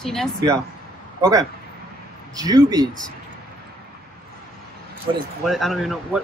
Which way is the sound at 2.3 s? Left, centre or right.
Centre.